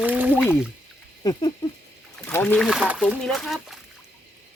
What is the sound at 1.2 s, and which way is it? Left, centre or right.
Patter, centre.